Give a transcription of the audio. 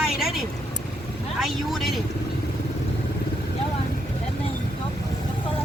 ได้นี่ ไอยูได้นี่ เดี๋ยววันแป๊บนึงจบโทร